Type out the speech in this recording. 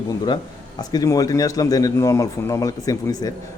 বন্ধুরা, আজকে যে মোবাইলটি নিয়ে আসলাম, দেন এটা normal phone, normal একটা সিম্ফনি সেট।